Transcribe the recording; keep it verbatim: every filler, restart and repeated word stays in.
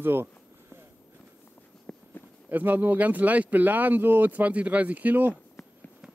So. Erstmal so ganz leicht beladen, so zwanzig, dreißig Kilo.